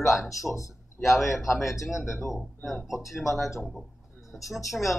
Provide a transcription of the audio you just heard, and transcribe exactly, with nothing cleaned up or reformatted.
안 추웠어요. 야외 밤에 찍는데도 그냥 버틸만 할 정도. 음. 춤추면.